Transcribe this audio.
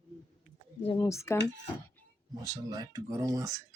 যে মুস্কান। মাশাআল্লাহ, একটু গরম আছে।